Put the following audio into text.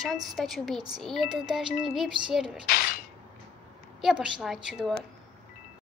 Шанс стать убийцей. И это даже не VIP-сервер. Я пошла отсюда.